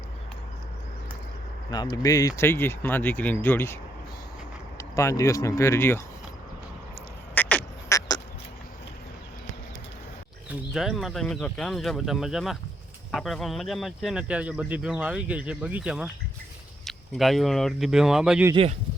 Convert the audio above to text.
ને આપણે બે થઈ ગઈ મા દીકરીની જોડી. 5 દિવસનો ફેર રહ્યો. જય માતા મિત્રો, કેમ છે બધા મજામાં? આપણે પણ મજામાં જ છે ને. અત્યારે જો બધી ભેહું આવી ગઈ છે બગીચામાં, ગાયો અડધી ભેહું આ બાજુ છે.